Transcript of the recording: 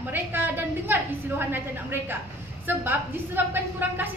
Mereka dan dengar isi luahan hati anak mereka. Sebab disebabkan kurang kasih.